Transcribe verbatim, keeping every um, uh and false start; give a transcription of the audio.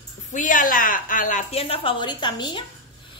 Fui a la, a la tienda favorita mía.